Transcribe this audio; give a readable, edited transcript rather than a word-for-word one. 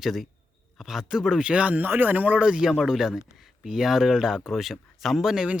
അപ്പോൾ അത് ഇവിടെ വിഷയം. എന്നാലും അനുമോളോട് ചെയ്യാൻ പാടില്ല എന്ന് PR-കളുടെ ആക്രോശം. സംഭവം നെവിൻ.